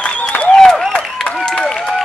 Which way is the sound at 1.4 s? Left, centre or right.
Centre.